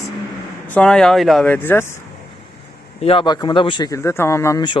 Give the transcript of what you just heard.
Sonra yağ ilave edeceğiz. Yağ bakımı da bu şekilde tamamlanmış oldu.